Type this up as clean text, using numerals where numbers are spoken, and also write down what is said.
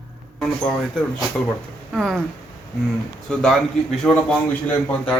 ఉన్న పాము అయితే రెండు చుక్కలు పడతాయి. సో దానికి విషం ఉన్న పాము, విషం లేని పాము తేడా.